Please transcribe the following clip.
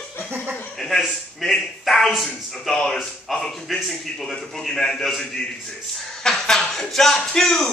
And has made thousands of dollars off of convincing people that the boogeyman does indeed exist. Shot two!